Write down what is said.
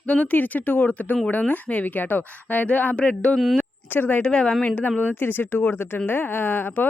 ഇതൊന്ന് തിരിച്ചിട്ട് കൊടുത്തിട്ടും കൂടെ ഒന്ന് വേവിക്കാം കേട്ടോ. അതായത് ആ ബ്രെഡ് ഒന്ന് ചെറുതായിട്ട് വേവാൻ വേണ്ടി നമ്മളൊന്ന് തിരിച്ചിട്ട് കൊടുത്തിട്ടുണ്ട്. അപ്പോൾ.